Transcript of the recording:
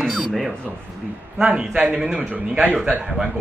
是没有这种福利。那你在那边那么久，你应该有在台湾工。